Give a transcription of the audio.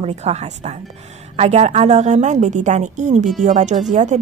آمریکا هستند. اگر علاقه‌مند به دیدن این ویدیو و جزئیات.